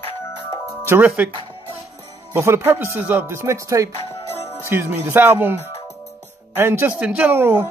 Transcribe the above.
Terrific. But for the purposes of this mixtape, excuse me, this album, and just in general,